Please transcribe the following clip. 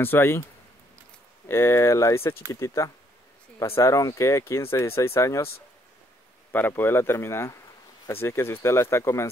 Comenzó ahí. La hice chiquitita. Sí. Pasaron, ¿qué? 15, 16 años para poderla terminar. Así es que si usted la está comenzando.